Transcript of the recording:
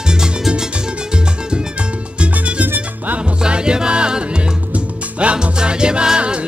Vamos a llevarle, vamos a llevarle.